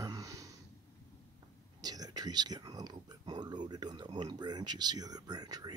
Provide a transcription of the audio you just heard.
See that tree's getting a little bit more loaded on that one branch. You see how that branch right